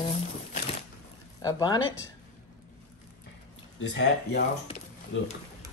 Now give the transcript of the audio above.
A bonnet. This hat, y'all. Look.